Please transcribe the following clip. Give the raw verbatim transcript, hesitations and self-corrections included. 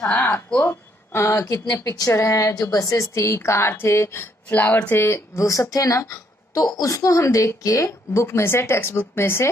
था आपको आ, कितने पिक्चर हैं, जो बसेस थी, कार थे, फ्लावर थे, वो सब थे ना, तो उसको हम देख के बुक में से, टेक्स्ट बुक में से।